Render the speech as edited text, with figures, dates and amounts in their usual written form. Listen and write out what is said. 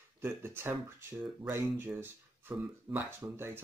that the temperature ranges from maximum daytime.